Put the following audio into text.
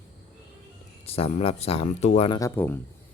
สำหรับ 3 ตัวนะครับผม